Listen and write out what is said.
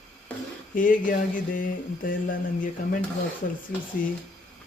ಹೇಗೆ ಆಗಿದೆ ಅಂತ ಎಲ್ಲ ನನಗೆ ಕಮೆಂಟ್ ಬಾಕ್ಸಲ್ಲಿ ತಿಳಿಸಿ.